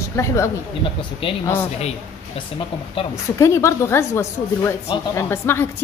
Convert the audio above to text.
شكلها حلو قوي. دي مكوة سوكاني مصري هي، بس مكوة محترمه. السكاني برضو غزوة السوق دلوقتي. طبعاً. أنا بسمعها كتير.